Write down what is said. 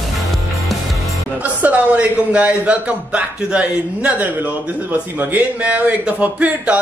अस्सलाम वालेकुम guys, welcome back to the another vlog. This is Waseem again. मैं हूं एक दफा फिर।